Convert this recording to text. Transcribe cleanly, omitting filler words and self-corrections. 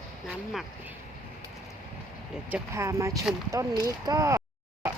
น้ำหมัก เดี๋ยวจะพามาชมต้นนี้ก็